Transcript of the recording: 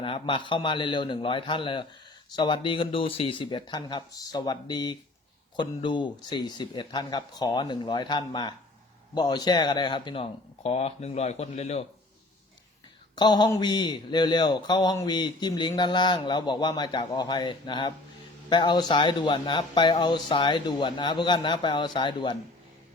นะครับ มาเข้ามาเร็วๆ100ท่านเลย สวัสดีคนดู 41 ท่านครับ สวัสดี คนดู 41 ท่านครับ ขอ 100 ท่านมา บ่เอาแช่ก็ได้ครับพี่น้อง ขอ 100 คนเร็วๆ เข้าห้องวีเร็วๆ เข้าห้องวีจิ้มลิงก์ด้านล่าง แล้วบอกว่ามาจากอภัยนะครับ ไปเอาสายด่วนนะครับ ไปเอาสายด่วนนะครับเพื่อนนะ ไปเอาสายด่วน